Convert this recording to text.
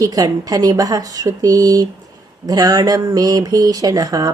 शिखण्ठनिभः श्रुती। घ्राणं मे भीषणः।